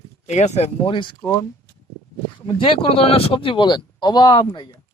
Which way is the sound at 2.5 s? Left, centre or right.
Left.